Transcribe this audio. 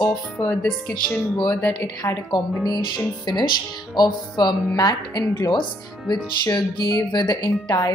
Of this kitchen were that it had a combination finish of matte and gloss, which gave the entire